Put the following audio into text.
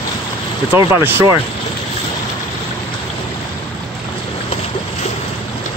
It's over by the shore.